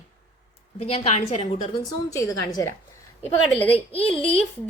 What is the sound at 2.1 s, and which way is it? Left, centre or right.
Speech, centre.